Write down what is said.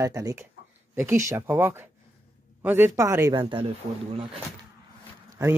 Eltelik, de kisebb havak azért pár évente előfordulnak.